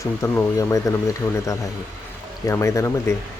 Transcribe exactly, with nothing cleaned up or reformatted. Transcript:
मित्रांनो या मैदानामध्ये ठेवण्यात आला आहे. या मैदानामध्ये.